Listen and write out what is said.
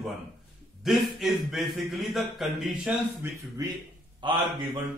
1. This is basically the conditions which we are given.